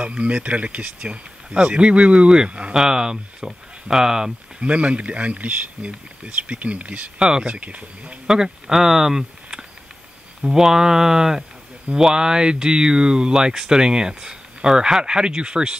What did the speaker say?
Mettre la question. Oh, oui. So, Même English, speaking English, Oh, okay. It's okay for me. Okay. Why do you like studying ants? Or how did you first